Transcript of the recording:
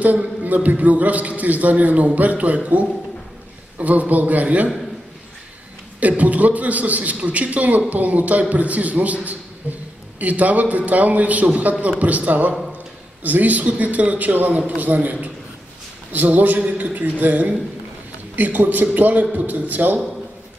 На библиографските издания на Умберто Еко в България, е подготвен с изключителна пълнота и прецизност и дава детайлна и всеобхватна представа за изходните начала на познанието, заложени като идеен и концептуален потенциал.